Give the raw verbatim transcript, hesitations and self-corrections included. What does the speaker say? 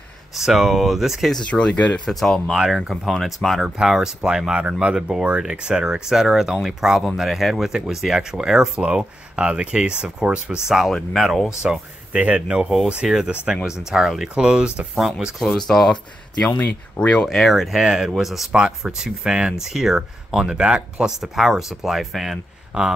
So this case is really good. It fits all modern components, modern power supply, modern motherboard, et cetera, et cetera. The only problem that I had with it was the actual airflow. Uh, the case, of course, was solid metal, so they had no holes here. This thing was entirely closed. The front was closed off. The only real air it had was a spot for two fans here on the back, plus the power supply fan. Um,